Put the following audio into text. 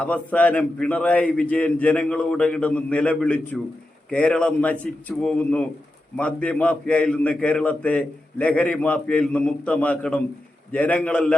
അവസാനം പിണറായി വിജയൻ ജനങ്ങളോട് കിടന്ന് നിലവിളിച്ചു, കേരളം നശിച്ചു പോകുന്നു, മദ്യമാഫിയയിൽ നിന്ന് കേരളത്തെ ലഹരി മാഫിയയിൽ നിന്ന് മുക്തമാക്കണം, ജനങ്ങളെല്ലാം.